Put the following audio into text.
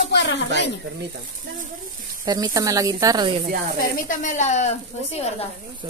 Puede rajar leña. Permítame. Permítame la guitarra, dile. Permítame la... Pues sí, ¿verdad?